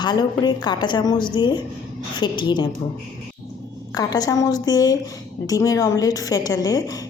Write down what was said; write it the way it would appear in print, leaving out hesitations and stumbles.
ভালো করে কাঁটা চামচ দিয়ে ফেটিয়ে নেব। কাঁটা চামচ দিয়ে ডিমের অমলেট ফেটালে।